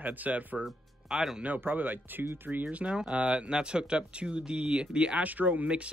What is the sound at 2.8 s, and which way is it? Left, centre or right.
Speech, right.